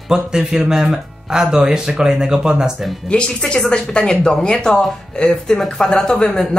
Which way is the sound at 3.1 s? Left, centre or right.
Centre.